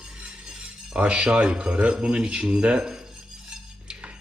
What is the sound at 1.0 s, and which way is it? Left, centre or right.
Speech, right.